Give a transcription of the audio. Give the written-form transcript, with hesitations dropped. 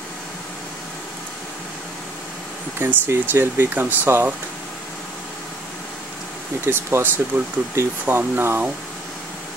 You can see gel becomes soft. It is possible to deform now.